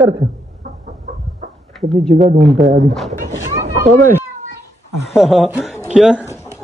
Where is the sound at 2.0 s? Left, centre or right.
Right.